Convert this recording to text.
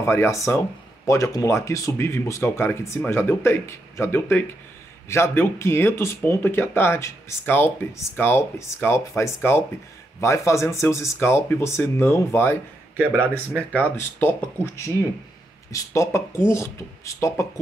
Variação, pode acumular aqui, subir, vir buscar o cara aqui de cima, já deu take, já deu take. Já deu 500 pontos aqui à tarde. Scalp, scalp, scalp, faz scalp. Vai fazendo seus scalp, você não vai quebrar nesse mercado. Estopa curtinho, estopa curto, estopa curto.